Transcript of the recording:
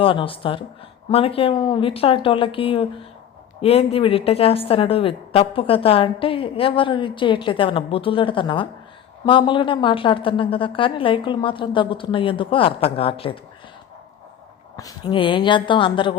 అని వస్తారు. మనకేమో ఇట్లాంటి వాళ్ళకి ఏంది వీడు ఇట్ట చేస్తున్నాడు, తప్పు కదా అంటే ఎవరు ఇది చేయట్లేదు. ఏమన్నా బూతులు తిడుతున్నావా? మామూలుగానే మాట్లాడుతున్నాం కదా. కానీ లైకులు మాత్రం తగ్గుతున్నాయి, ఎందుకో అర్థం కావట్లేదు. ఇంకా ఏం చేద్దాం, అందరూ.